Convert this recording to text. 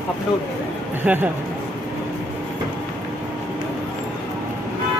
Upload.